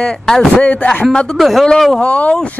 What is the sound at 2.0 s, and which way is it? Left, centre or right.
Speech, left.